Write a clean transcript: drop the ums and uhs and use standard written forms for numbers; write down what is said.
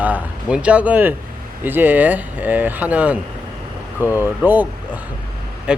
문짝을 이제 하는 그 록.